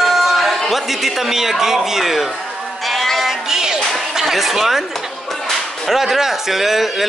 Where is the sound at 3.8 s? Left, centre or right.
Centre.